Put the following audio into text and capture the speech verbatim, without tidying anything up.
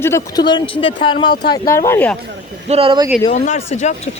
Da kutuların içinde termal taytlar var ya. Dur, araba geliyor. Onlar sıcak tut.